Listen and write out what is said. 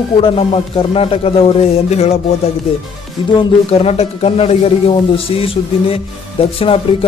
ಕೂಡ ನಮ್ಮ ಕರ್ನಾಟಕದವರೇ ಎಂದು ಹೇಳಬಹುದಾಗಿದೆ. ಇದು ಒಂದು ಕರ್ನಾಟಕ ಕನ್ನಡಿಗರಿಗೆ ಒಂದು ಸಿಹಿ ಸುದ್ದಿನೇ. ದಕ್ಷಿಣ ಆಫ್ರಿಕಾ.